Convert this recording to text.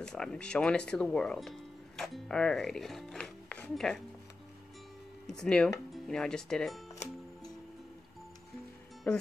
I'm showing this to the world. Alrighty. Okay. It's new. You know, I just did it. Doesn't